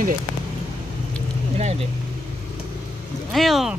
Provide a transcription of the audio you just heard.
Dek. Enak, Dek. Ayo.